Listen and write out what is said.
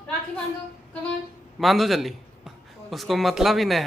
राखी बांधो, कमान बांधो जल्दी, उसको मतलब ही नहीं है।